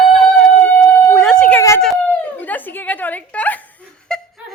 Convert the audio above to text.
পূজা শিখে গেছে, পূজা শিখে গেছে অনেকটা।